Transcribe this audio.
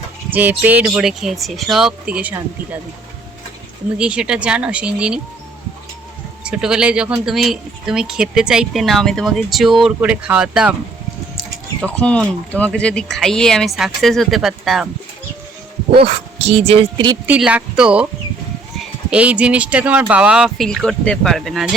যে পেট ভরে খেয়েছে, সব থেকে শান্তি লাগে। তুমি কি সেটা জানো সিঞ্জিনী? ছোটবেলায় যখন তুমি তুমি খেতে চাইতে না, আমি তোমাকে জোর করে খাওয়াতাম, তখন তোমাকে যদি খাইয়ে আমি সাকসেস হতে পারতাম, ওহ কি যে তৃপ্তি লাগতো। এই জিনিসটা তোমার বাবা ফিল করতে পারবে না।